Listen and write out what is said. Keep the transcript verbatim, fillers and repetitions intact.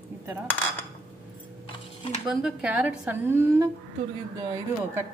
ಈ ಥರ. ಇದು ಬಂದು ಕ್ಯಾರೆಟ್ ಸಣ್ಣ ತುರಿದಿದ್ದು, ಇದು ಕಟ್.